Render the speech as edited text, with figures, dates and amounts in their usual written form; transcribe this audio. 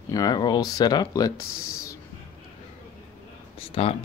Alright, we're all set up. Let's start.